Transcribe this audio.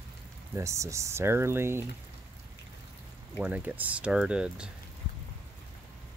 Necessarily want to get started.